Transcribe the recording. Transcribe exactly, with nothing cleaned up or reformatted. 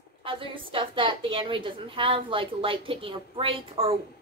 Other stuff that the anime doesn't have, like Light taking a break or